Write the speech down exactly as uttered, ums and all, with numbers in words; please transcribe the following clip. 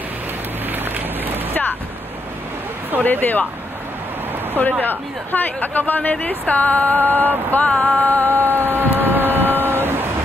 じゃあそれではそれでは、はい、赤羽でした。バイ。